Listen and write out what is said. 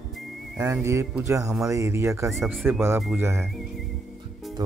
And ये पूजा हमारे area का सबसे बड़ा पूजा है। तो।